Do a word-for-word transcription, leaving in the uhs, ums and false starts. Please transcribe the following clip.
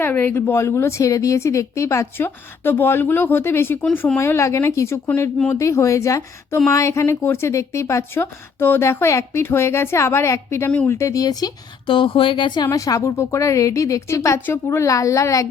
আর এই বলগুলো ছেড়ে দিয়েছি, দেখতেই পাচ্ছ। তো বলগুলো হতে বেশিক্ষণ সময়ও লাগে না, কিছুক্ষণের মধ্যেই হয়ে যায়। তো মা এখানে করছে, দেখতেই পাচ্ছ। তো দেখো এক পিঠ হয়ে গেছে, আবার এক পিঠ আমি উল্টে দিয়েছি। তো হয়ে গেছে আমার সাবুর পকোড়া রেডি। দেখতেই পাচ্ছ পুরো লাল লাল।